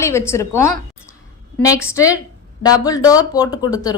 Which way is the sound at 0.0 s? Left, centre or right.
Centre.